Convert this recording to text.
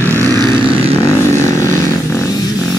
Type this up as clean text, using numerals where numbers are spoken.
(no speech)